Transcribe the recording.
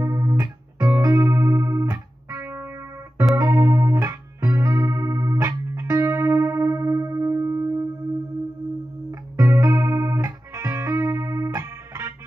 (no speech)